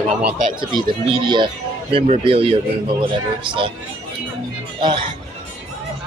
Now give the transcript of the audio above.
I want that to be the media memorabilia room or whatever. So.